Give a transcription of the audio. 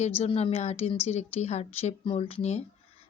এর জন্য আমি 8 ইঞ্চির একটি heart shape mould নিয়ে